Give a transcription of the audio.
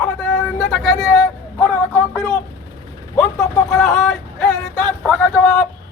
আমাদের নেতাকে নিয়ে কোন রকম বিরূপ মন্তব্য করা হয়, এর দাঁত ভাঙা জবাব।